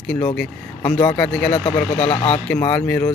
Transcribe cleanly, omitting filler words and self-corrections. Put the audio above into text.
लोग हैं। हम दुआ करते हैं कि अल्लाह तबारक व तआला आपके माल में रोज़।